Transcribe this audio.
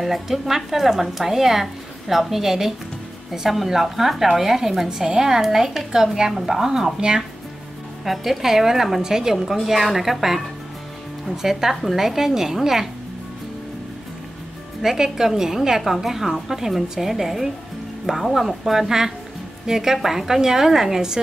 Là trước mắt đó là mình phải lột như vậy đi. Rồi xong mình lột hết rồi á, thì mình sẽ lấy cái cơm ra mình bỏ hộp nha. Và tiếp theo là mình sẽ dùng con dao nè các bạn. Mình sẽ tách, mình lấy cái nhãn ra, lấy cái cơm nhãn ra, còn cái hộp thì mình sẽ để bỏ qua một bên ha. Như các bạn có nhớ là ngày xưa.